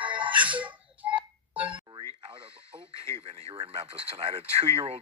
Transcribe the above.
Out of Oakhaven here in Memphis tonight, a 2-year-old.